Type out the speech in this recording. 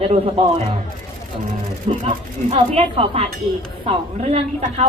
จะโดน spoil ใช่ ใช่ เออพี่เอขอฝากอีกสองเรื่องที่จะเข้า